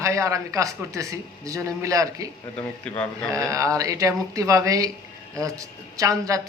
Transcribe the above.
ভাই আর আমি কাজ করতেছি দুজনে মিলে আর কি। এটা মুক্তি পাবে কবে? আর এটা মুক্তি পাবে চাঁদ রাত।